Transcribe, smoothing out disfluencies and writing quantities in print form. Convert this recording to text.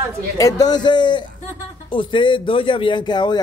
Entonces, ustedes dos ya habían quedado de